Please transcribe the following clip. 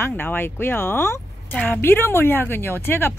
나와 있고요. 자, 미르몰약은요, 제가